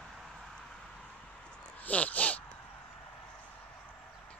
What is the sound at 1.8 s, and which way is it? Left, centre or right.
Speech, left.